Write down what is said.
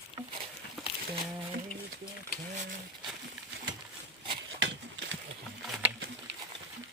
ใจของเธอ